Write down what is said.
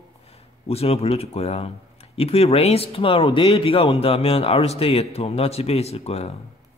웃음을 보여줄 거야. If it rains tomorrow, 내일 비가 온다면 I'll stay at home. 나 집에 있을 거야.